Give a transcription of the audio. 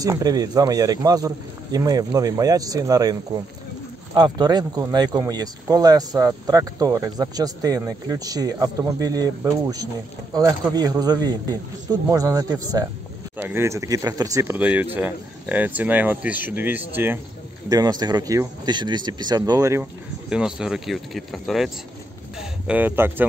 Всім привіт! З вами Ярик Мазур, і ми в Новій Маячці на ринку. Авторинку, на якому є колеса, трактори, запчастини, ключі, автомобілі беушні, легкові, грузові. Тут можна знайти все. Так, дивіться, такі тракторці продаються. Ціна його 1200 90-х років, 1250 доларів. 90-х років такий тракторець. Так, це